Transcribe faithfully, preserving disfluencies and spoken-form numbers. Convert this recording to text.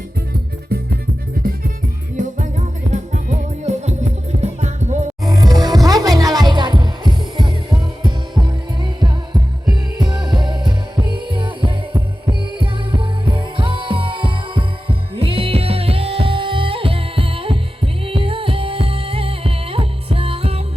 อยู่บางยอก็อยู่บางโพอยู่บางโพบางโพ เขาเป็นอะไรกัน